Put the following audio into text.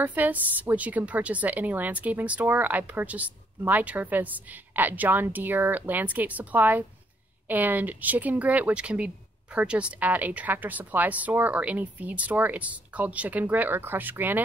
Turface, which you can purchase at any landscaping store. I purchased my Turface at John Deere Landscape Supply. And chicken grit, which can be purchased at a Tractor Supply store or any feed store. It's called chicken grit or crushed granite.